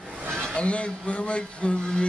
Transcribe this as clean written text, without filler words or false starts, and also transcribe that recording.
Allah Peyxamber.